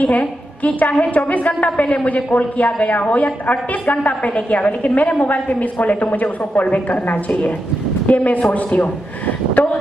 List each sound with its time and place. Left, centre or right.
0.0 s a woman's voice: left